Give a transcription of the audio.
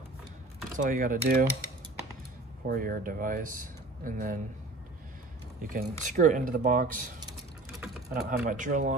That's all you gotta do for your device, and then you can screw it into the box. I don't have my drill on.